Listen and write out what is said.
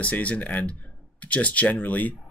Season and just generally.